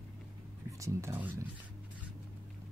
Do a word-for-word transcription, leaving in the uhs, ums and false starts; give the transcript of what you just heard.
fifteen thousand.